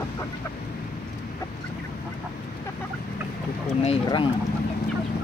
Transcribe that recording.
Kukune ireng.